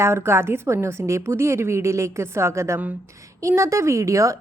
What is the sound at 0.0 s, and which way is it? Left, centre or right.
A woman's voice, right.